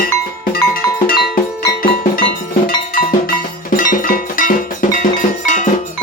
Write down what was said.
(no speech)